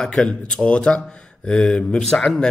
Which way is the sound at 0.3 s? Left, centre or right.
Centre.